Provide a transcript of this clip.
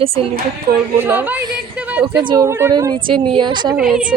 Celebrate করব না। ওকে জোর করে নিচে নিয়ে আসা হয়েছে।